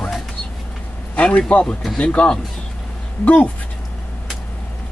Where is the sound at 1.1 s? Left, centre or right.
Left.